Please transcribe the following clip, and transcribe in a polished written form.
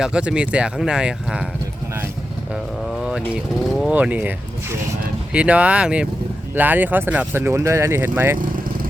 ดี๋ยวก็จะมีแจกข้างในค่ะ ข้างใน เออ นี่ โอ้ นี่ พี่น้องนี่ ร้านนี้เขาสนับสนุนด้วยนะนี่เห็นไหม